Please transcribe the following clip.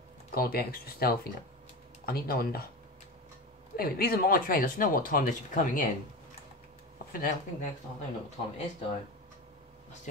Gotta be extra stealthy now. I need no one. Wait, these are my trains. I should know what time they should be coming in. I think next. I don't know what time it is though. I still.